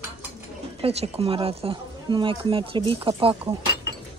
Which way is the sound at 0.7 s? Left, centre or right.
Right.